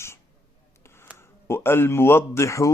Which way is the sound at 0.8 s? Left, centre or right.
Left.